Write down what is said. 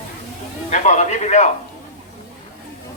แม่บอกกับพี่ไปแล้ว